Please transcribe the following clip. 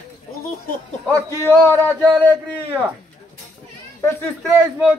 Ó que hora de alegria! Esses três